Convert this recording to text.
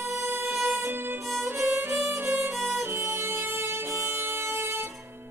(no speech)